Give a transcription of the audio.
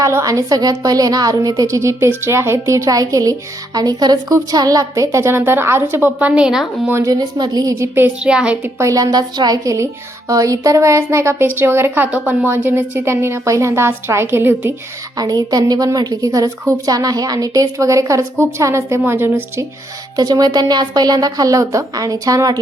आलो आणि सगळ्यात पहिले ना आरूने त्याची जी पेस्ट्री आहे ती ट्राय केली आणि खरंच खूप छान लागते. त्याच्यानंतर आरूच्या पप्पांनी ना मॉन्जिनीसमधली ही जी पेस्ट्री आहे ती पहिल्यांदाच ट्राय केली. इतर वेळेस नाही का पेस्ट्री वगैरे खातो, पण मॉन्जिनीसची त्यांनी ना पहिल्यांदा आज ट्राय केली होती आणि त्यांनी पण म्हटले की खरंच खूप छान आहे आणि टेस्ट वगैरे खरंच खूप छान असते मॉन्जिनीसची. त्याच्यामुळे त्यांनी आज पहिल्यांदा खाल्लं होतं आणि छान वाटलं.